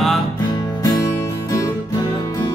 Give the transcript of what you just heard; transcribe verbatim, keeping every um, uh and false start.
Ku.